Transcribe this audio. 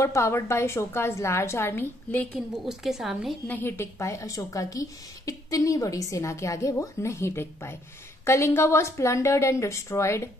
Powered by Ashoka's large army, लेकिन वो उसके सामने नहीं टिक पाए, अशोका की इतनी बड़ी सेना के आगे वो नहीं टिक पाए। Kalinga was plundered and destroyed.